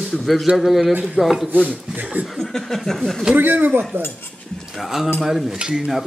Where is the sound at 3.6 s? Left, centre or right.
Right.